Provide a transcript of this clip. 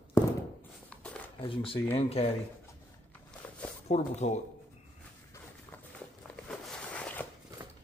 As you can see, and caddy, portable toilet.